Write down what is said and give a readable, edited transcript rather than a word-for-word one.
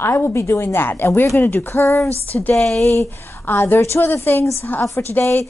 I will be doing that, and we're going to do curves today. There are two other things for today.